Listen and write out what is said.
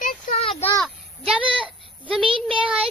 सुहागा, जब जमीन में हल।